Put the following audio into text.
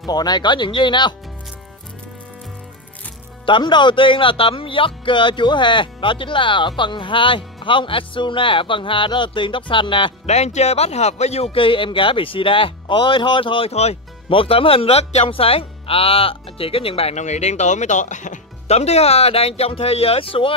Bộ này có những gì nào? Tấm đầu tiên là tấm Joker chúa hè, đó chính là ở phần 2. Không, Asuna ở phần 2 đó là tiên tóc xanh nè, đang chơi bách hợp với Yuki, em gái bị sida. Ôi thôi thôi thôi. Một tấm hình rất trong sáng. À, chỉ có những bạn nào nghĩ đen tối mới tối. Tấm thứ hai đang trong thế giới Sword.